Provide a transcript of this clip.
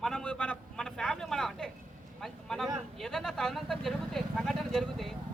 మనము మన ఫ్యామిలీ మన అంటే మనం ఏదన్నా తదనంతరం జరిగితే, సంఘటన జరిగితే.